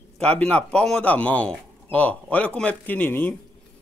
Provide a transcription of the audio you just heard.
Cabe na palma da mão, ó. Olha como é pequenininho.